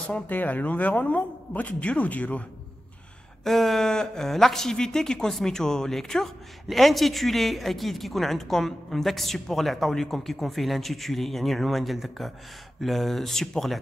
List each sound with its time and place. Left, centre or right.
0.3 s speech: left
3.4 s speech: centre